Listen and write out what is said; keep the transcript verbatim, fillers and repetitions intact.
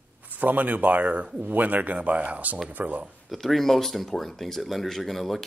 from a new buyer when they're gonna buy a house and looking for a loan? The three most important things that lenders are gonna look